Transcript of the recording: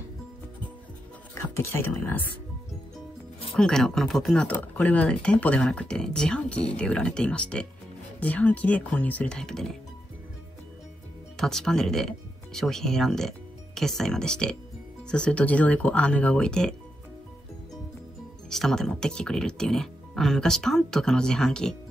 買っていきたいと思います。今回のこのポップマート、これは店舗ではなくてね、自販機で売られていまして、自販機で購入するタイプでね、タッチパネルで商品選んで、決済までして、そうすると自動でこうアームが動いて、下まで持ってきてくれるっていうね。昔パンとかの自販機。